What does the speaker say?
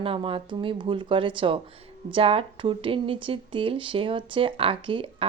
না মা, তুমি ভুল করেছ। যার ঠোঁটের নিচে তিল সে হচ্ছে আঁখি।